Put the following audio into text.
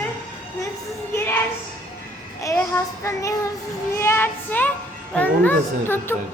Hırsız girer, hastaneye hırsız girerse onu Onu da sen tutup.